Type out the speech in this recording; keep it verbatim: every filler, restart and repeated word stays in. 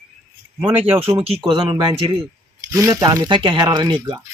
মনে কি সময় কি কজানুন বানছি রে, দুনিয়াতে আমি থাকি হেরারে নিগা।